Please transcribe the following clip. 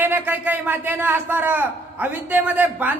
कैकई मातेनं असणार अविद्येमध्ये बांध.